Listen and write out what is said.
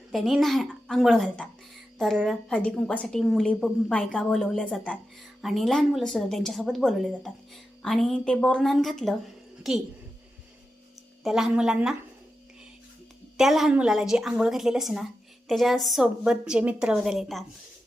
त्यांनी आंघोळ घालतात. तर हळदी कुंकवासाठी मुली बायका बोलवल्या जातात आणि लहान मुलंसुद्धा त्यांच्यासोबत बोलवले जातात. आणि ते बोरन्हाण घातलं की त्या लहान मुलांना, त्या लहान मुलाला जे आंघोळ घातलेलं असते ना, त्याच्यासोबत जे मित्र वगैरे येतात.